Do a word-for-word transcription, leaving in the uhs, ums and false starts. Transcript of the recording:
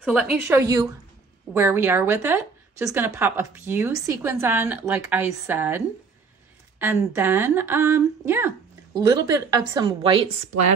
So let me show you where we are with it. Just gonna pop a few sequins on, like I said. And then, um, yeah, a little bit of some white splatter.